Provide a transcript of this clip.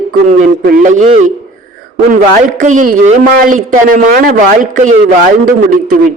இருக்கும் என் பிள்ளையே, உன் வாழ்க்கையில் ஏமாளித்தனமான வாழ்க்கையை வாழ்ந்து முடித்துவிட்டாய்.